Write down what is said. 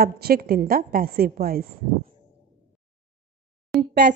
Subject in the passive voice. In passive